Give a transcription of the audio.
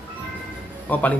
Oh, paling.